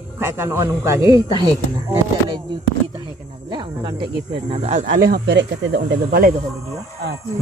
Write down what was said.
ᱠᱷᱟᱡ ᱱᱚᱜᱼᱚ ᱱᱚᱝᱠᱟ ᱜᱮ ᱛᱟᱦᱮᱸ ᱠᱟᱱᱟ᱾ ᱮᱱᱛᱮ ᱟᱞᱮ ᱡᱩᱛ ᱜᱮ ᱛᱟᱦᱮᱸ ᱠᱟᱱᱟ ᱵᱚᱞᱮ, ᱚᱱᱠᱟᱱ ᱴᱷᱮᱡ ᱜᱮ ᱯᱷᱮᱰ ᱮᱱᱟ᱾ ᱟᱫᱚ ᱟᱞᱮ ᱦᱚᱸ ᱯᱮᱨᱮᱡ ᱠᱟᱛᱮ ᱫᱚ ᱚᱸᱰᱮ ᱫᱚ ᱵᱟᱞᱮ ᱫᱚᱦᱚ ᱞᱮᱫᱮᱭᱟ᱾ ᱟᱪᱪᱷᱟ᱾